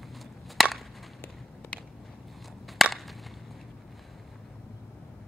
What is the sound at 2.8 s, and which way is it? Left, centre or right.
Chop, centre.